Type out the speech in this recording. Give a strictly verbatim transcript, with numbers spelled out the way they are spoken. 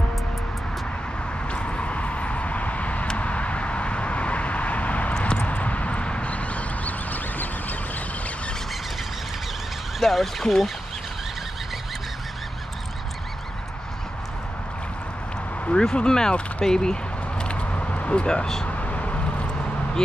That was cool. Roof of the mouth, baby. Oh gosh.